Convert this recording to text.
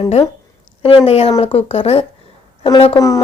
ഇനി എന്താ ചെയ്യുക, നമ്മൾ കുക്കറ് നമ്മൾ